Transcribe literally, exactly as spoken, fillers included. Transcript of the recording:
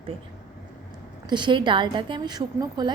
তো সেই ডালটাকে আমি শুকনো খোলায়।